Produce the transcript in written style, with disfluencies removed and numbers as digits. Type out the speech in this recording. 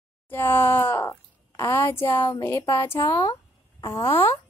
जाओ, आ जाओ मेरे पास, आओ आओ।